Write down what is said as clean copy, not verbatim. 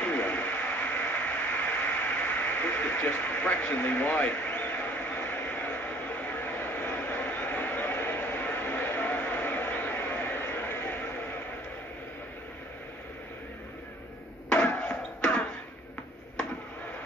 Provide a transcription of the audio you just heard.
Pushed it just fractionally wide.